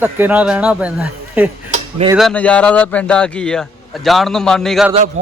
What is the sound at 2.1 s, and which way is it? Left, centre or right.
A man's voice, centre.